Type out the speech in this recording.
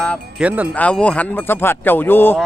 เห็นนั่นอาหมูหันมาสัมภาษณ์เจ้าอยู่